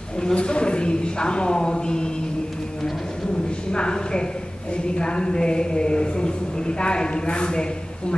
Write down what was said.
Non solo diciamo, di ludici, ma anche di grande sensibilità e di grande umanità.